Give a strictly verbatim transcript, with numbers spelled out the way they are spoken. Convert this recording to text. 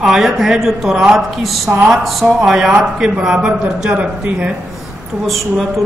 आयत है जो तौरात की सात सौ आयात के बराबर दर्जा रखती है, तो वो सूरत।